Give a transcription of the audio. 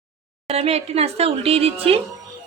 আমি একটি নাস্তা উল্টিয়ে দিচ্ছি।